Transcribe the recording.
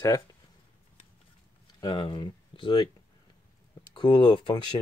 Heft. It's like a cool little function.